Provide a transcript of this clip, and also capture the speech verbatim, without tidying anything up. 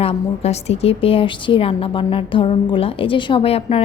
আম্মুর কাছ থেকে পেয়ে আসছি রান্না বান্নার ধরনগুলা। এই যে সবাই আপনারা।